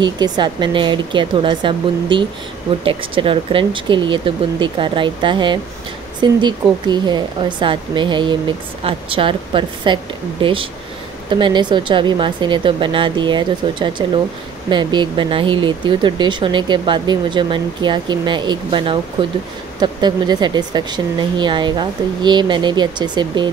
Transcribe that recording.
के साथ मैंने ऐड किया थोड़ा सा बूंदी, वो टेक्सचर और क्रंच के लिए। तो बूंदी का रायता है, सिंधी कोकी है और साथ में है ये मिक्स अचार, परफेक्ट डिश। तो मैंने सोचा अभी मासी ने तो बना दिया है, तो सोचा चलो मैं भी एक बना ही लेती हूँ। तो डिश होने के बाद भी मुझे मन किया कि मैं एक बनाऊँ खुद, तब तक मुझे सेटिस्फेक्शन नहीं आएगा। तो ये मैंने भी अच्छे से बेल।